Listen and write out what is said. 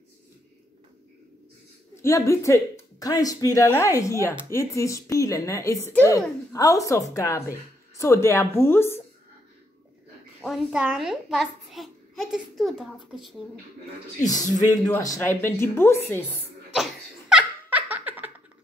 Ja, bitte, keine Spielerei hier. Jetzt ist Spielen, ne? Ist Hausaufgabe. So, der Bus. Und dann, was hättest du drauf geschrieben? Ich will nur schreiben, die Bus ist.